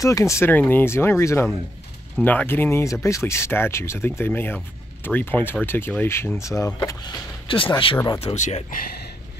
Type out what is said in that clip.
Still considering these. The only reason I'm not getting these are basically statues. I think they may have 3 points of articulation, so just not sure about those yet.